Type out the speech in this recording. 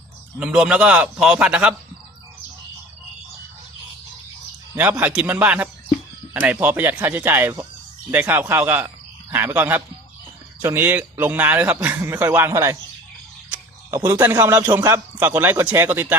รวมๆแล้วก็พอผัดนะครับ เนี่ยครับหากินบ้านๆครับ อันไหนพอประหยัดค่าใช้จ่าย ได้ข้าวก็หาไปก่อนครับ ช่วงนี้ลงนาเลยครับ ไม่ค่อยว่างเท่าไหร่ ขอบคุณทุกท่านที่เข้ามารับชมครับ ฝากกดไลค์กดแชร์กดติดตาม